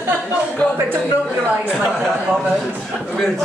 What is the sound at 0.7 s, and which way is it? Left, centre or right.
Speech, right.